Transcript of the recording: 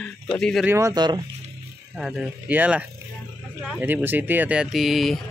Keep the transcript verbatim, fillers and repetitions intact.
Kok tidur di motor? Aduh, iyalah. Jadi Bu Siti hati-hati.